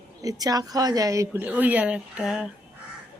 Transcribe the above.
এই চা খাওয়া যায় এই ফুলে। ওই আর একটা।